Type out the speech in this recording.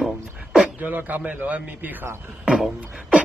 Yo lo camelo, es mi pija.